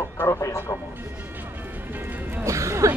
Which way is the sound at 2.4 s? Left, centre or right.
Right.